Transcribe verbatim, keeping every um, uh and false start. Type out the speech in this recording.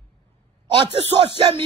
Ɔte social media.